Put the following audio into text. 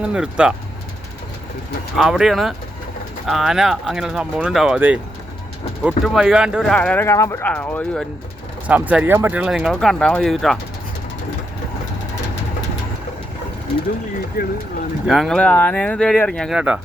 നിർത്താം. അവിടെയാണ് ആന അങ്ങനെയുള്ള സംഭവം ഉണ്ടാവുക. അതേ ഒട്ടും വൈകാണ്ട് ഒരു ആനനെ കാണാൻ സംസാരിക്കാൻ പറ്റില്ല. നിങ്ങൾ കണ്ടാൽ മതി കേട്ടോ. ഇതും ഈറ്റയാണ്. ഞങ്ങൾ ആനേനെ തേടി ഇറങ്ങിയ കേട്ടോ.